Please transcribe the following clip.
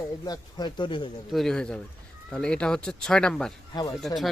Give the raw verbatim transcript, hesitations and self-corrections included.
এগুলা ছয় তৈরি হয়ে যাবে। তৈরি হয়ে যাবে। তাহলে এটা হচ্ছে ছয় নাম্বার। হ্যাঁ ভাই, এটা ছয়।